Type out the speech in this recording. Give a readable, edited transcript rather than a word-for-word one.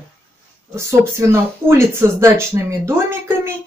Собственно, улица с дачными домиками.